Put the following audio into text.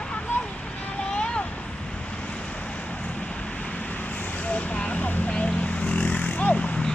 ทำได้1 คะแนนแล้ว โอ้ป๋าตกใจ เอ้า